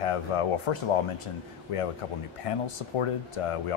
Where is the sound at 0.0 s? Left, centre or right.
Left.